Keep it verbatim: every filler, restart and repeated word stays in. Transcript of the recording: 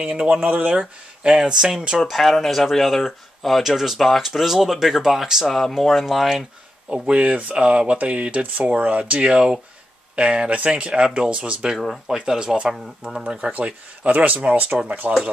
Into one another there, and same sort of pattern as every other uh, JoJo's box, but it is a little bit bigger box, uh, more in line with uh, what they did for uh, Dio, and I think Abdul's was bigger like that as well, if I'm remembering correctly. Uh, the rest of them are all stored in my closet.